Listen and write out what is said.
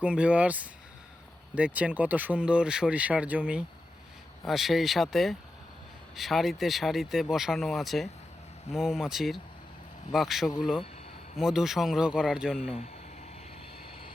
Viewers, দেখছেন কত সুন্দর সরিষার জমি, আর সেই সাথে সারিতে সারিতে বসানো আছে মৌমাছির বাক্সগুলো মধু সংগ্রহ করার জন্য।